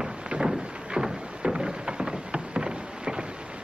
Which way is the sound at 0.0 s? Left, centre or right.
Right.